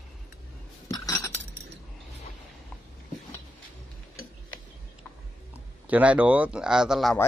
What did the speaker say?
Chiều nay đổ ta làm.